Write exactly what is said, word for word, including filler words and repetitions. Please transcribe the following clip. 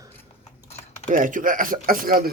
Ya çok az, az kaldı.